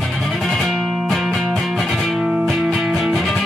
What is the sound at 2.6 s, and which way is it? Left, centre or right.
Music, centre.